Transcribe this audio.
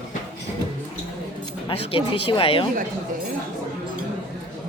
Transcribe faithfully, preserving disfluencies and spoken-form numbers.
맛있게 드시와요. 같은데.